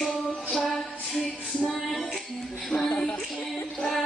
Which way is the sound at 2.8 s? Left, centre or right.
Left.